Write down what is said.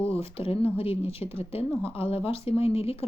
вторинного рівня чи третинного, але ваш сімейний лікар.